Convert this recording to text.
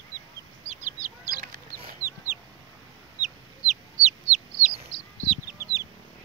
(no speech)